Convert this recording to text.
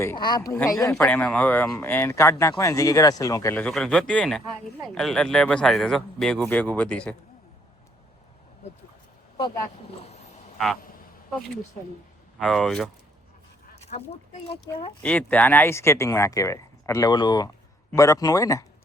હા ભાઈ. સમજાય? પણ એમ હવે એને કાઢ નાખો ને જગ્યાએ ગરાસેલ મૂકે, એટલે છોકરાને જોતી હોય ને. હા, એટલે. એટલે બસ આ રીતે જો બેગું બેગું બધી છે. બધું પગ આખી. હા. પગલું છે. હો જો. આ બૂટ કયા કહેવાય? એ જ તે, આને આઈસ સ્કેટિંગ ના કહેવાય, એટલે ઓલું બરફનું હોય ને.